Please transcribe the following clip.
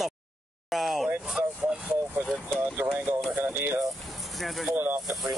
The around. Go ahead and start one tow for this Durango. They're going to need to pull it off the freeway.